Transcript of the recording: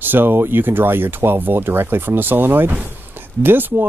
So you can draw your 12 volt directly from the solenoid. This one.